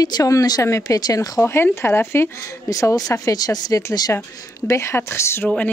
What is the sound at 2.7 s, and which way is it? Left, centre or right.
Speech, left.